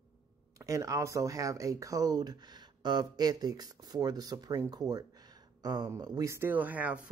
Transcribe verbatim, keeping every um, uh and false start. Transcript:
and also have a code of ethics for the Supreme Court. Um, we still have